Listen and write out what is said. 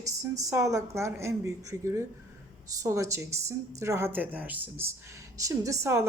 Çeksin. Sağlaklar en büyük figürü sola çeksin. Rahat edersiniz. Şimdi sağlak.